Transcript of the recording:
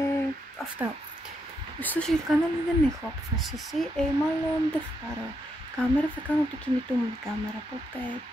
Αυτά. Ωστόσο για το κανάλι δεν έχω αποφασίσει, μάλλον δεν θα πάρω κάμερα, θα κάνω το κινητό μου την κάμερα, οπότε.